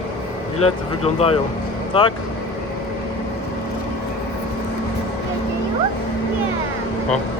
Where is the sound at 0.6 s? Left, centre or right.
Centre.